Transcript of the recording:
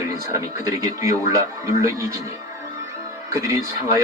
들린 사람이 그들에게 뛰어올라 눌러 이기니 그들이 상하여.